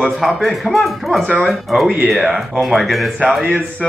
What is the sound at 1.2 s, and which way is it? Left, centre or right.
Speech, left.